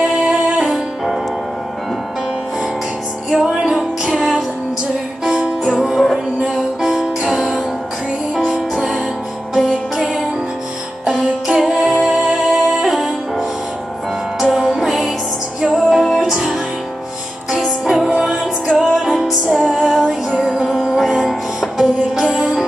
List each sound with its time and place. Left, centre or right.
0.0 s music: centre
3.7 s music: centre
5.6 s music: centre
9.5 s music: centre